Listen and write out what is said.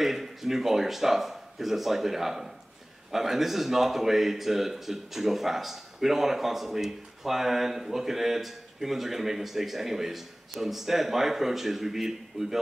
To nuke all your stuff, because it's likely to happen. And this is not the way to go fast. We don't want to constantly plan, look at it. Humans are going to make mistakes anyways. So instead, my approach is we build